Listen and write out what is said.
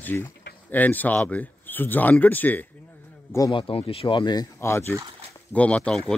G N साहब सुजानगढ़ से गौ माताओं की सेवा में आज गौ माताओं को